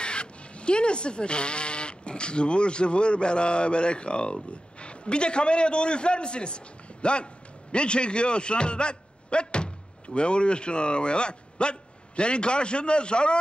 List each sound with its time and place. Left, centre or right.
0.0 s a man's voice: left